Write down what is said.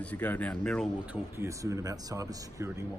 As you go down, Merrill will talk to you soon about cybersecurity and what